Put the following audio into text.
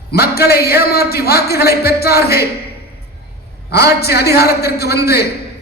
மக்களை ஏமாற்றி வாக்குகளை பெற்றார்கள். ஆட்சி அதிகாரத்திற்கு வந்து